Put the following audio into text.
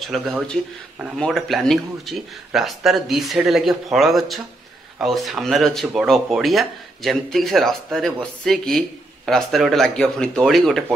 ଲଗା ହେଉଛି। ମାନେ ଆମ ଗୋଟେ ପ୍ଲାନିଂ ହେଉଛି, ରାସ୍ତାରେ ଦି ସାଇଡ଼୍ ଲାଗିବ ଫଳ ଗଛ, ଆଉ ସାମ୍ନାରେ ଅଛି ବଡ଼ ପଡ଼ିଆ, ଯେମିତିକି ସେ ରାସ୍ତାରେ ବସିକି ରାସ୍ତାରେ ଗୋଟେ ଲାଗିବ ପୁଣି ଦୋଳି ଗୋଟେ।